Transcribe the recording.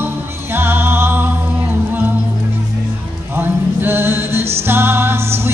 Hour under the stars.